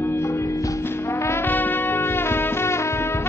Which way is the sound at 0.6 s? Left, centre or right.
Left.